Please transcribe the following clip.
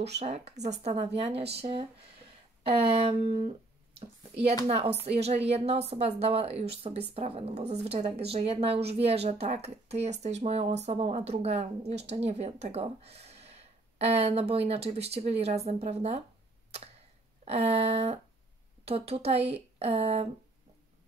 Duszek, zastanawiania się. Jeżeli jedna osoba zdała już sobie sprawę, no bo zazwyczaj tak jest, że jedna już wie, że tak, ty jesteś moją osobą, a druga jeszcze nie wie tego, no bo inaczej byście byli razem, prawda? To tutaj.